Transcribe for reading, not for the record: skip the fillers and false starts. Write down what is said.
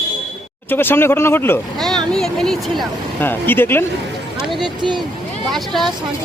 চোখের সামনে ঘটনা ঘটলো? হ্যাঁ, আমি এখানেই ছিলাম। হ্যাঁ, কি দেখলেন? আমি দেখছি বাসটা।